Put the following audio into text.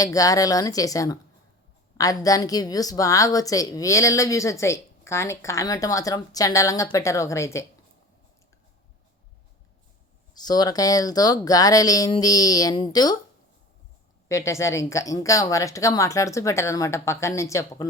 గారెలు అని చేశాను. అది దానికి వ్యూస్ బాగా వచ్చాయి, వేలల్లో వ్యూస్ వచ్చాయి. కానీ కామెంట్ మాత్రం చండాలంగా పెట్టారు ఒకరైతే. సొరకాయలతో గారెలేంది అంటూ పెట్టేశారు. ఇంకా ఇంకా వరస్ట్గా మాట్లాడుతూ పెట్టారనమాట పక్కన నుంచి.